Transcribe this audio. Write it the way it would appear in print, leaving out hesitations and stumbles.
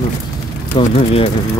То, наверное.